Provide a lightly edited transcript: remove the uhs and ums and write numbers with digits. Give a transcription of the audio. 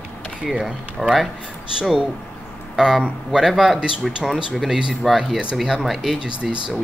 here. All right, so whatever this returns, we're going to use it right here. So we have my age is this, so